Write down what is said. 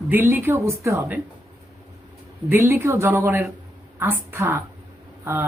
দিল্লিকেও বুঝতে হবে, দিল্লিকেও জনগণের আস্থা।